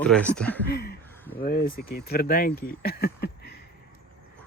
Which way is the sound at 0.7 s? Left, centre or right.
Left.